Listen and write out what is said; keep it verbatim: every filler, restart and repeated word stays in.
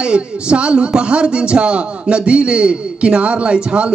साल उपहार दिन्छ, नदीले किनारलाई छाल।